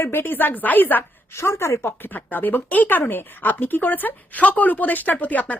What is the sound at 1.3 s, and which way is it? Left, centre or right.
Speech, left.